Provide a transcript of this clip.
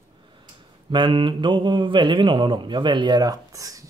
Men då väljer vi någon av dem. Jag väljer att